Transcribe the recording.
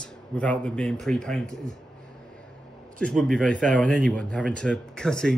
without them being pre-painted. Just wouldn't be very fair on anyone having to cut in